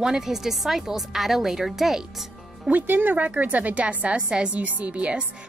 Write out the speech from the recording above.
One of his disciples at a later date. Within the records of Edessa, says Eusebius,